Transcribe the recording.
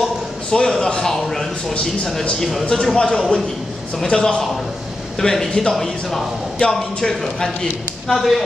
所有的好人所形成的集合，这句话就有问题。什么叫做好人？对不对？你听懂我意思吗？要明确可判定。那这边。